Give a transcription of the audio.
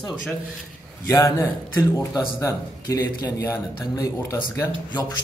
O'sha ya'ni til o'rtasidan kelayotgan ya'ni tanglay o'rtasiga.